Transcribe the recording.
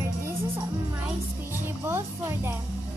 This is my squishy, both for them.